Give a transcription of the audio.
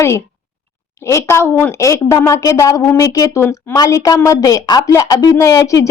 एकाहून एक धमाकेदार भूमिकेतून मालिकांमध्ये आपल्या अभिनयाची.